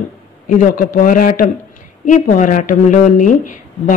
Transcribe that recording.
ఇది ఒక పోరాటం. ఈ పోరాటంలోని.